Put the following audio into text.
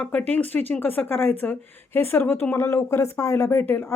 Cutting stitching कसं करायचं हे सर्व तुम्हाला लवकरच पाहायला भेटेल.